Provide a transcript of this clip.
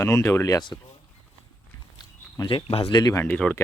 बनवून ठेवलेली असत, म्हणजे भाजलेली भांडी थोडक्यात.